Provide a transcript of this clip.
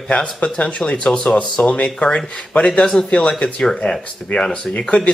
Past potentially. It's also a soulmate card, but it doesn't feel like it's your ex, to be honest with you. It could be